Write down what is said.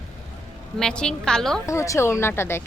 Matching কালো হচ্ছে ওড়নাটা। দেখেন।